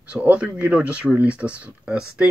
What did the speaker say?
So 03 Greedo just released a statement.